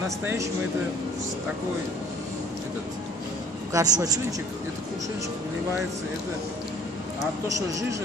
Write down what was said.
По-настоящему это такой этот Горшочек. Кувшинчик, это кувшинчик выливается, это, а то, что жижа.